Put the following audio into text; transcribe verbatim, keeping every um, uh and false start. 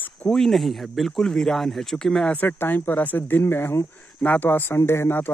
कोई नहीं है, बिल्कुल वीरान है। चूँकि मैं ऐसे टाइम पर ऐसे दिन में आया हूँ, ना तो आज संडे है ना तो।